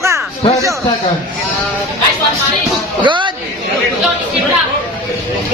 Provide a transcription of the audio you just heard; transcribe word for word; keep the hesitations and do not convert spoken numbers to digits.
Ka. thirty seconds. Good.